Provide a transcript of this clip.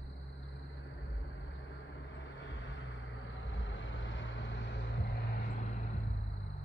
(no speech)